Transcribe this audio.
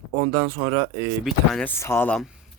Ondan sonra bir tane sağlam.